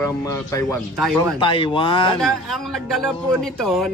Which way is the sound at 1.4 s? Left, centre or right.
Centre.